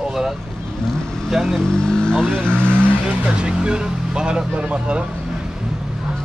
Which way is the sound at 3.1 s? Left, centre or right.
Centre.